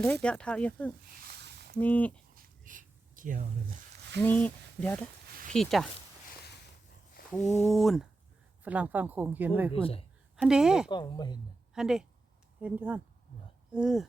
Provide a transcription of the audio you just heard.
เลยเดี๋ยวเท้าอย่าเพิ่ง นี่ เกี่ยวเลยนะ นี่เดี๋ยวนะพี่จ้ะพูนฝรั่งฟังโคงเขียนไว้พูนฮันเด กล้องไม่เห็นน่ะ ฮันเดเห็นอยู่ฮันเออ